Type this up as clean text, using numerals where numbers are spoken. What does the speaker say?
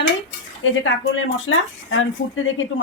এই যে কাঁকরোলের মশলা এখন ফুটতে দেখে একটু।